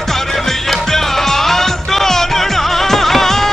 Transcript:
کر لئیے پیار ڈھولنا۔